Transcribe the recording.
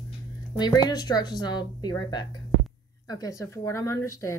Let me read instructions and I'll be right back. Okay, so for what I'm understanding,